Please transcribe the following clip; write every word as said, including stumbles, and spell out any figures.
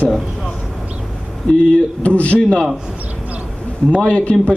І дружина має ким.